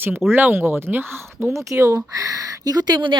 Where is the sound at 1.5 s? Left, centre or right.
Right.